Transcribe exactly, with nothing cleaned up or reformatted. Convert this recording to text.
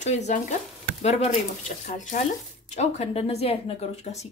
የዛን ቀን በርበሬ መፍጨት ካልቻለ ጨው ከእንደነዚህ አይነት ነገሮች ጋር።